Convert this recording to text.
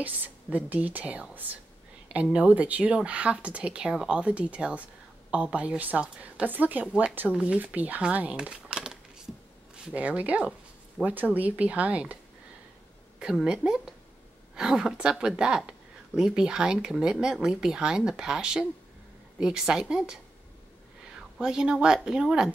The details and know that you don't have to take care of all the details all by yourself. Let's look at what to leave behind. There we go. What to leave behind. Commitment? What's up with that? Leave behind commitment? Leave behind the passion? The excitement? Well, you know what? You know what I'm